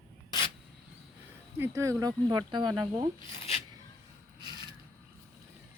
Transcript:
এই তো এগুলো এখন ভর্তা বানাবো।